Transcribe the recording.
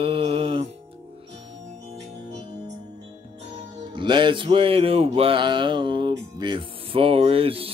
Let's wait a while before it's